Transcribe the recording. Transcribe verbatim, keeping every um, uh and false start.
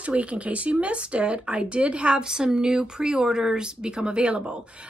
Week, in case you missed it, I did have some new pre-orders become available.